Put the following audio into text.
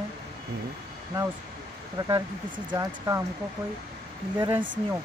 ना उस प्रकार की किसी जांच का हमको कोई क्लियरेंस नहीं हो।